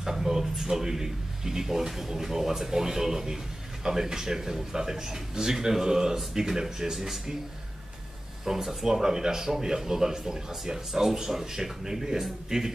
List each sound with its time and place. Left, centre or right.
0.0 s speech: centre
8.5 s speech: centre